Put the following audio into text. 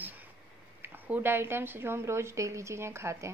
Food items जो हम रोज़ daily चीज़ें खाते हैं।